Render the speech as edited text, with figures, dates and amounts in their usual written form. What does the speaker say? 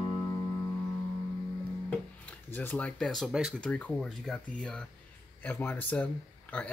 Just like that. So basically three chords. You got the F minor 7 or